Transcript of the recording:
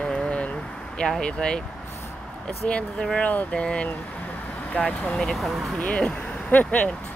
And yeah, he's like, it's the end of the world, and God told me to come to you.